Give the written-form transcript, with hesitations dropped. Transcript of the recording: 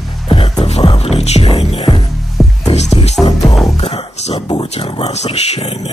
Это вовлечение. Ты здесь надолго, забудь о возвращении.